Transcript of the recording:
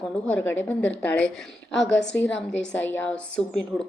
ಹೊರಗಡೆ ಬಂದಿರ್ತಾಳೆ. ಆಗ ಶ್ರೀರಾಮ್ ದೇಸಾಯಿ ಆ ಸುಬ್ಬಿನ.